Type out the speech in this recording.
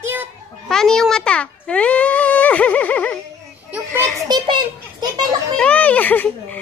Cute. Paano yung mata? Yung pet, Stephen! Stephen, look mo. Ay!